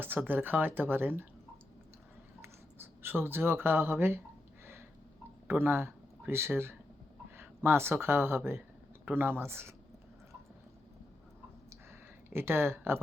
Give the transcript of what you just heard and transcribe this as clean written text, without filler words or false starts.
বাচ্চাদের খাওয়াইতে পারেন। সবজিও খাওয়া হবে, টুনা ফিশের মাছও খাওয়া হবে, টুনা মাছ। এটা।